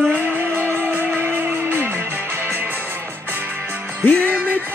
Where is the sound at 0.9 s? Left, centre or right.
Right.